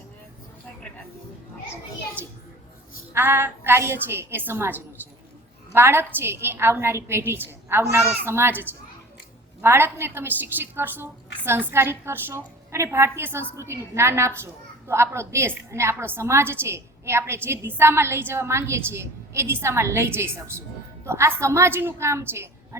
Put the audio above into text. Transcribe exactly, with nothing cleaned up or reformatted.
કઈ પ્રકારની? જી. આ કાર્ય છે એ સમાજનું છે. બાળક છે એ આવનારી પેઢી છે, આવનારો સમાજ છે. બાળકને તમે શિક્ષિત કરશો, સંસ્કારિત કરશો અને ભારતીય સંસ્કૃતિનું જ્ઞાન આપશો તો આપણો દેશ અને આપણો સમાજ છે એ આપણે જે દિશામાં લઈ જવા માંગીએ છીએ એ દિશામાં લઈ જઈ શકશું. તો આ સમાજનું કામ છે.